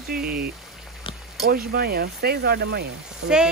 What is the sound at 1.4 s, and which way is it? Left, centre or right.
Speech, right.